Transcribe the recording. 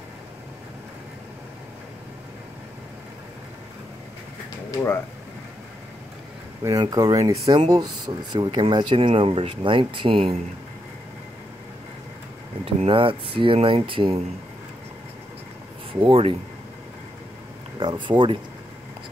Alright. We didn't uncover any symbols, so let's see if we can match any numbers. 19. I do not see a 19. 40. Got a 40.